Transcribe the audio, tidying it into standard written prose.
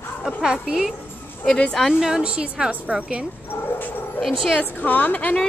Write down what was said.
A puppy. It is unknown she's housebroken. And she has calm energy.